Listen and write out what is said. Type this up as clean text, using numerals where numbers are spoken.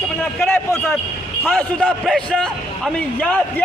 का नाही पोहोचत, हा सुद्धा प्रश्न आम्ही या.